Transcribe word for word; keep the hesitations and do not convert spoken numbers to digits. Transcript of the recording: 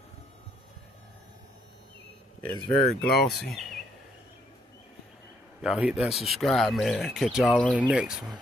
It's very glossy. Y'all hit that subscribe, man. Catch y'all on the next one.